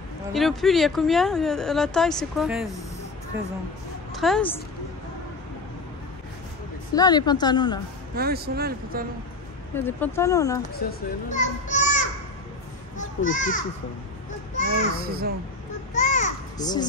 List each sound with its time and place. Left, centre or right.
0.3 s speech: centre
4.1 s a woman's voice: centre
6.9 s a woman's voice: centre
8.2 s speech: right
9.8 s a woman's voice: centre
10.7 s a child's voice: left
15.0 s speech: right
15.9 s children playing: left